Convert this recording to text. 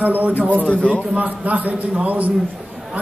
Leute auf den Weg gemacht nach Recklinghausen.